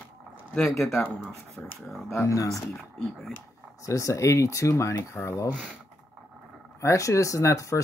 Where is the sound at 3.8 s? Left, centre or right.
Left.